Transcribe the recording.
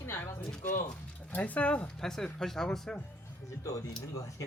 그러니까 다 했어요. 다 했어요. 바지 다 걸었어요. 이제 또 어디 있는 거 아니야?